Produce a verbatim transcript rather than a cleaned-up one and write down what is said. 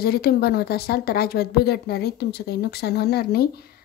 जरी तुम्ही बनवत असाल तर अजिबात बिघडणार नाही, तुमचं काही नुकसान होणार नाही.